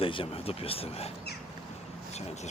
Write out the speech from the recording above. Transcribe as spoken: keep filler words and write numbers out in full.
Idziemy w dupie z tym. Chciałem coś.